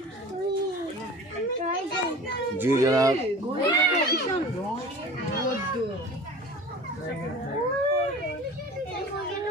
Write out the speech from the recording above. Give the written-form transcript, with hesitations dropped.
जी जनाब।